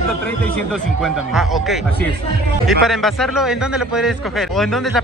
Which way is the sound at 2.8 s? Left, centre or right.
Centre.